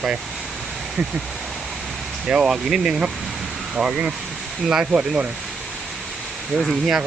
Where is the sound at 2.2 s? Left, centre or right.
Centre.